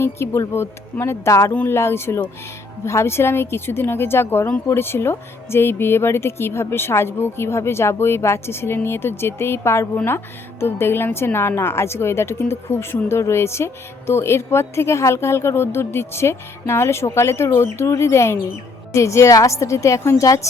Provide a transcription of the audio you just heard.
কি বলবো, মানে দারুণ লাগছিলো। ভাবছিলাম এই কিছুদিন আগে যা গরম পড়েছিল যে এই বিয়েবাড়িতে কীভাবে সাজবো, কীভাবে যাবো, এই বাচ্চা ছেলে নিয়ে তো যেতেই পারবো না। তো দেখলাম যে না না, আজকে ওয়েদারটা কিন্তু খুব সুন্দর রয়েছে। তো এরপর থেকে হালকা হালকা রোদ্দুর দিচ্ছে, নাহলে সকালে তো রোদ্দুরই দেয়নি। যে যে রাস্তাটিতে এখন যাচ্ছি।